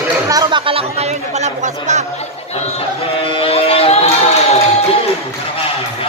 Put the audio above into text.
Klaro ba, kala ko ngayon, yung pala bukas pa.